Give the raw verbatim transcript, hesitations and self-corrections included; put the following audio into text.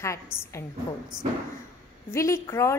Hats and holes. Willie crawled.